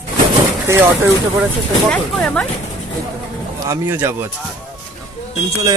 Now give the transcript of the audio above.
সেই অটোয় উঠে পড়েছে। আমার আমিও যাবো আজকে, তুমি চলে।